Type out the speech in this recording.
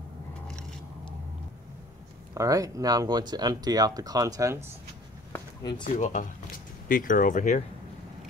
Alright, now I'm going to empty out the contents into a beaker over here.